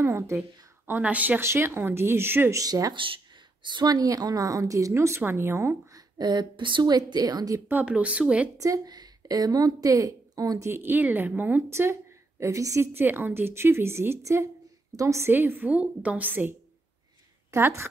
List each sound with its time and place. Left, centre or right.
0.0 s a woman's voice: right
0.8 s a woman's voice: right
1.4 s a woman's voice: right
2.5 s a woman's voice: right
2.9 s speech: right
3.6 s a woman's voice: right
5.9 s a woman's voice: right
7.8 s speech: centre
8.5 s a woman's voice: right
10.7 s a woman's voice: right
15.3 s a woman's voice: right